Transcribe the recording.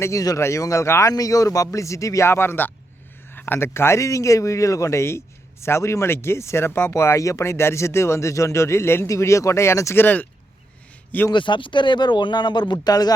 அன்றைக்கும் சொல்கிறேன், இவங்களுக்கு ஆன்மீக ஒரு பப்ளிசிட்டி வியாபாரம் தான். அந்த கரிதிங்கர் வீடியோவில் கொண்டு சபரிமலைக்கு சிறப்பாக ஐயப்பனை தரிசித்து வந்துச்சோன்னு சொல்லி லென்த்து வீடியோ கொண்டே இணைச்சிக்கிறார். இவங்க சப்ஸ்கிரைபர் 1ஆம் நம்பர் முட்டாளுக.